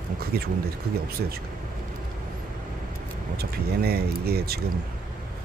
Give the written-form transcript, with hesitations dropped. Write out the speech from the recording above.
그게 좋은데 그게 없어요 지금. 어차피 얘네 이게 지금.